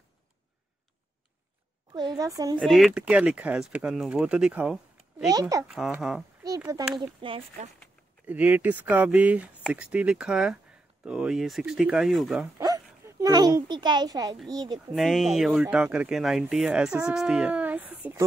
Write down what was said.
Rate क्या लिखा है इस पे कन्नू, वो तो दिखाओ एक। हाँ हाँ, रेट पता नहीं कितना है इसका। रेट इसका अभी 60 लिखा है, तो ये 60 का ही होगा। 90 का है शायद, ये देखो। नहीं, ये उल्टा करके 90 है, ऐसे 60 है। तो।